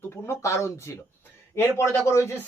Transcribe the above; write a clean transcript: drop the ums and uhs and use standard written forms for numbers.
গুরুত্বপূর্ণ কারণ ছিল। এরপরে দেখো রয়েছে।